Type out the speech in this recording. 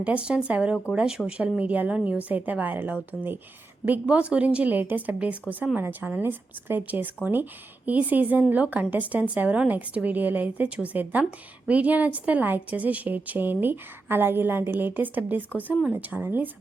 Contestants ఎవరో కూడా social మీడియాలో న్యూస్ అయితే వైరల్ అవుతుంది. బిగ్ బాస్ గురించి లేటెస్ట్ అప్డేట్స్ కోసం మన ఛానల్ని సబ్స్క్రైబ్ చేసుకొని ఈ సీజన్లో కంటెస్టెంట్స్ ఎవరో నెక్స్ట్ వీడియోలో అయితే చూసేద్దాం. వీడియో నచ్చితే లైక్ చేసి షేర్ చేయండి. అలాగే ఇలాంటి లేటెస్ట్ అప్డేట్స్ కోసం మన ఛానల్ని.